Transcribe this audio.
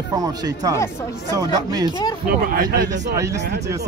Form of shaitan. Yes, so that means. No, but are you listening to yourself?